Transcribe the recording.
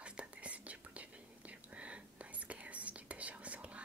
Gosta desse tipo de vídeo, não esquece de deixar o seu like.